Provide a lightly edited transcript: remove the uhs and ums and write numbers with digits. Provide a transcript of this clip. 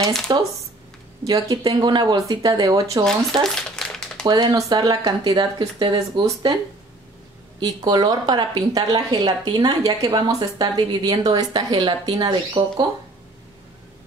Estos. Yo aquí tengo una bolsita de 8 onzas. Pueden usar la cantidad que ustedes gusten. Y color para pintar la gelatina, ya que vamos a estar dividiendo esta gelatina de coco.